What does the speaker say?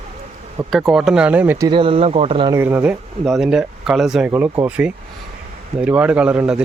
ഒക്കെ കോട്ടൺ ആണ്, മെറ്റീരിയൽ എല്ലാം കോട്ടൺ ആണ് വരുന്നത്. അതിന്റെ കളേഴ്സ് നോക്കിക്കോളൂ. കോഫി, ഒരുപാട് കളറുണ്ട് അതിൽ.